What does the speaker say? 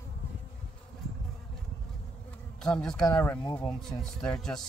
So I'm just gonna remove them since they're just